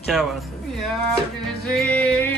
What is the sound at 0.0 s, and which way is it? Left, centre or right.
Speech, centre.